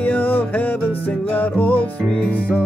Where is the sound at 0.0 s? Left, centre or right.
Left.